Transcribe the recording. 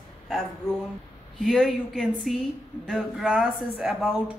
have grown. Here you can see the grass is about